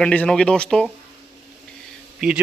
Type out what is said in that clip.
Condition होगी दोस्तों। पीछे।